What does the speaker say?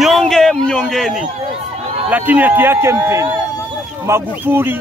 Mnyonge mnyongeni, lakini haki yake mpeni. Magufuli.